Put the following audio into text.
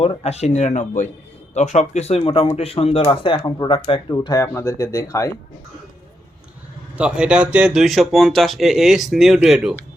8099। তো সব কিছুই মোটামুটি সুন্দর আছে। এখন প্রোডাক্টটা একটু উঠাই আপনাদেরকে দেখাই। তো এটা হচ্ছে 250 AH নিউ ডুয়েডু।